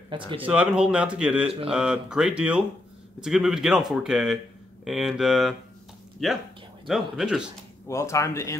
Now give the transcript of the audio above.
That's a good deal. So I've been holding out to get it. Really great deal. It's a good movie to get on 4K. And yeah. No, Avengers. Well, time to end.